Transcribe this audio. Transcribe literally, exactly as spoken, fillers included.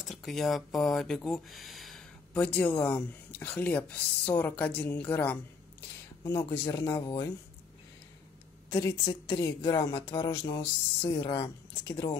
Завтрака я побегу по делам. Хлеб сорок один грамм, многозерновой, тридцать три грамма творожного сыра с кедровым.